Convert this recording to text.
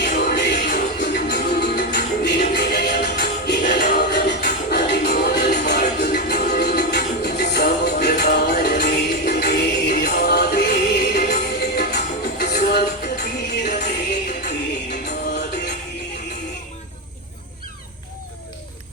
സമുദ്രതാരമേ Mary Matte, സ്വർഗതീരമേ Mary Matte.